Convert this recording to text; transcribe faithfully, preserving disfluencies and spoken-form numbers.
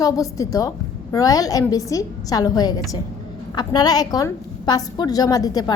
অবস্থিত royal embassy চালু হয়ে গেছে। আপনারা এখন পাসপোর্ট জমা দিতে পারবেন।